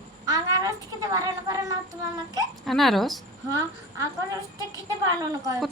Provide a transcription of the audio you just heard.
আনারস খেতে বারণ করো না তুমি আমাকে। আনারস? হ্যাঁ, আনারসটা খেতে বারণ করো।